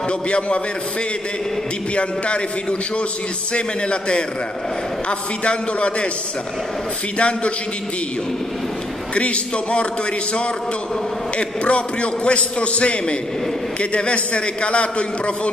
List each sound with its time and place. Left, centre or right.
2.0 s a man's voice: left
3.5 s a man's voice: left
5.4 s a man's voice: left
7.2 s a man's voice: left
9.1 s a man's voice: left
11.3 s a man's voice: left